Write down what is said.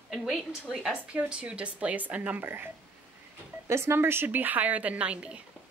And wait until the SpO2 displays a number. This number should be higher than 90.